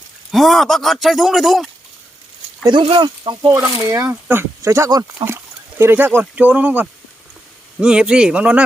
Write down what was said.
ฮ่า ปลากัด ใส่ถุง ใส่ถุง ใส่ถุง ต้องโป้ต้องเมีย ใส่ชักก่อน เอา เทใส่ชักก่อน โชว์น้องๆ ก่อน นี่ FC บังดอนได้